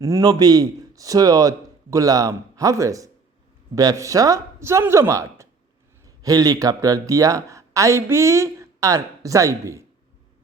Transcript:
নবী সৈয়দ গোলাম হাফেজ। ব্যবসা জমজমাট, হেলিকপ্টার দিয়া আইবি আর যাইবি।